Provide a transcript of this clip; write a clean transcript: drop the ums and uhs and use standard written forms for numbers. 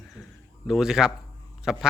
ดูสิครับสภาพ